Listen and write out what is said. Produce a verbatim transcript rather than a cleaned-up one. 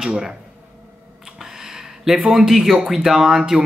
Maggiore. Le fonti che ho qui davanti, o